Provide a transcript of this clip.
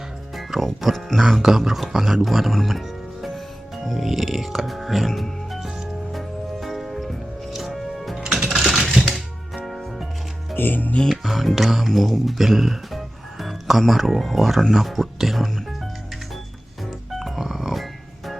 Robot naga berkepala dua teman-teman. Wih, keren. Ini ada mobil Camaro warna putih teman-teman. Wow.